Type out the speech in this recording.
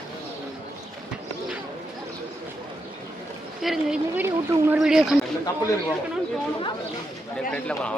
இருங்க, இந்த வீடியோ விட்டு இன்னொரு வீடியோ.